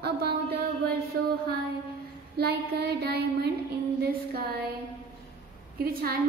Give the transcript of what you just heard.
Above the world so high, like a diamond in the sky. किती छान.